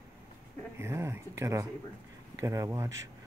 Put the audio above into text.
Yeah, gotta watch.